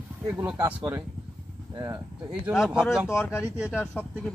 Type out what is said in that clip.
এগুলো কাজ করে। তো এই জন্য ভাবলাম তরকারিতে এটা সব থেকে।